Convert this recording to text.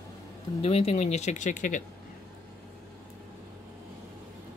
Doesn't do anything when you shake, shake, shake it.